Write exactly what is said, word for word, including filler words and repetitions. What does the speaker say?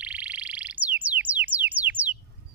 (no speech)